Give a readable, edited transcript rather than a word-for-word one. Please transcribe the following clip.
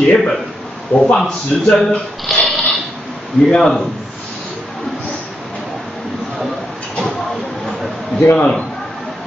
写本，我放时针，你看到什么？你看到什么？